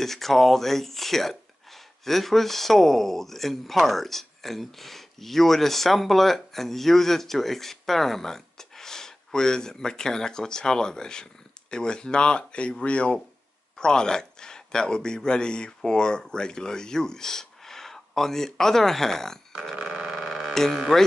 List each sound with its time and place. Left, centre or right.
0.0 s speech: centre
19.7 s a sound: centre
20.5 s speech: centre